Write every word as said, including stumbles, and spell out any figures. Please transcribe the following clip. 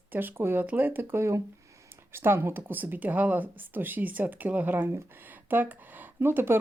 Тяжкою атлетикою. Штангу таку собі тягала сто шістдесят кілограмів. Так, ну тепер.